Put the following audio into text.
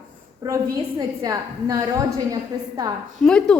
Провісниця народження Христа. Ми тут.